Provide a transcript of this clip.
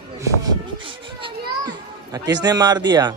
किसने मार दिया?